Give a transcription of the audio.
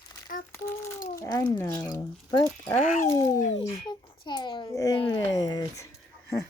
Abu. Anne bak ay. Çok seviyorum. Evet.